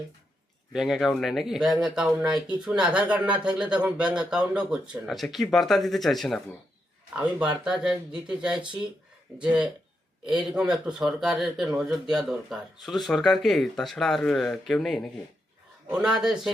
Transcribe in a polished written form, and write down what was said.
Bank account নাই নাকি? Bank account নাই, কিছু না। আধার কার্ড না থাকলে তখন ব্যাংক অ্যাকাউন্টও করছে না। আচ্ছা, কি বার্তা দিতে চাইছেন আপনি? আমি বার্তা দিতে চাইছি যে এইরকম একটু সরকারেরকে নজর দেওয়া দরকার। শুধু সরকারকে, তাছাড়া আর কেউ নেই নাকি? ওনাদের।